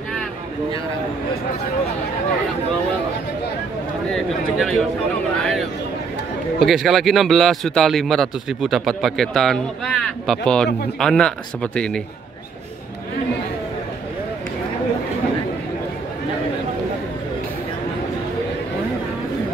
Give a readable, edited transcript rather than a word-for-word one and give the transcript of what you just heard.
Oke, sekali lagi 16.500.000 dapat paketan babon anak seperti ini.